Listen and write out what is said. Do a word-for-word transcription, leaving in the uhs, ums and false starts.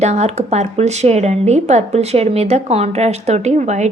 Dark purple shade అండి. Purple shade మీద contrast తోటి వైట్.